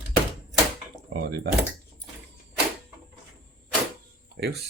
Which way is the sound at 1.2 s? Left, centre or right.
Right.